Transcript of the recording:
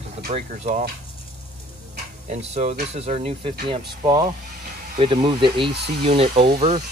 Because the breaker's off. And so this is our new 50 amp spa. We had to move the AC unit over.